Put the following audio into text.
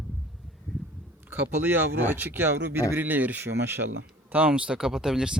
Kapalı yavru, açık yavru birbiriyle yarışıyor maşallah. Tamam usta, kapatabilirsin.